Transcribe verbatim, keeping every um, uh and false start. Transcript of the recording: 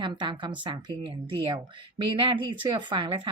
ทำตามคำสั่งเพียงอย่างเดียว มีหน้าที่เชื่อฟังและทำ